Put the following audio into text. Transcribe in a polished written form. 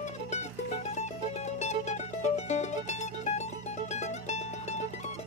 (no speech)